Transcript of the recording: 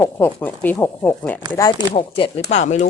66เนี่ยปี 66เนี่ยจะได้ปี 67 หรือเปล่าไม่รู้